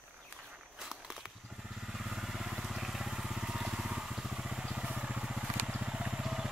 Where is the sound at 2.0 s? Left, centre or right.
Centre.